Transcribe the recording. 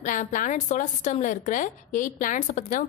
Planet solar சிஸ்டமில் இருக்கிற 8 பிளானட்ஸை பற்றி தான்.